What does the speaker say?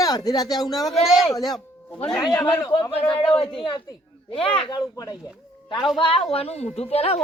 અડધી રાતે આવું ના કરે અલ્યા. મને કોમ કરવા હેડો હોયથી. વગાડવું પડે યાર. તારો બા વાનું મોઢું પેલા.